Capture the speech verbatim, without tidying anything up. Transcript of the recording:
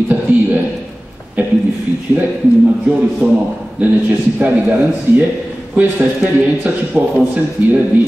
Abitative è più difficile, quindi maggiori sono le necessità di garanzie. Questa esperienza ci può consentire di